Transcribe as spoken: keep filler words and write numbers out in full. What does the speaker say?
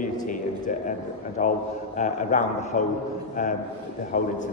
And, and, and all uh, around the whole, um, the whole.